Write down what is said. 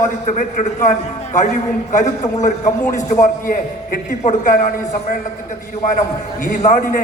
ഉത്തരവാദിത്വം ഏറ്റെടുക്കാൻ കഴിവും കരുത്തുമുള്ള ഒരു കമ്മ്യൂണിസ്റ്റ് പാർട്ടിയെ കെട്ടിപ്പടുക്കാനാണ് ഈ സമ്മേളനത്തിന്റെ തീരുമാനം. ഈ നാടിനെ.